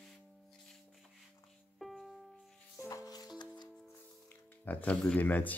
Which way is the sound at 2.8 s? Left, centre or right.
Left.